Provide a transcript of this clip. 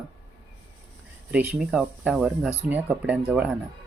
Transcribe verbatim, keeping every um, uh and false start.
रेशमी कापडावर घासून या कपड्यांजवळ आणा.